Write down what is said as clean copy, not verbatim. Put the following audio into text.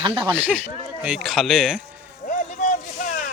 এই খালে।